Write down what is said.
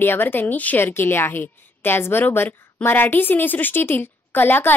मीडियावर त्यांनी शेअर केले आहे. त्याचबरोबर मराठी सिनेसृष्टीतील कलाकार.